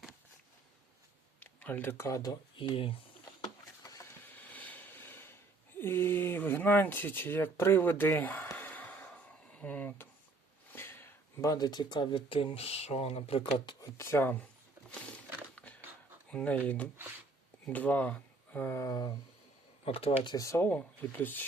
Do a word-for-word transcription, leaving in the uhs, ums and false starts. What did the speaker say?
Альдекадо і і вигнанці, чи як привиди. От. Бади цікаві тим, що, наприклад, оця у неї два е, активації соло і плюс.